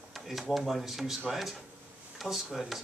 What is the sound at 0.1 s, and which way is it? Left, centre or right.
Speech, centre.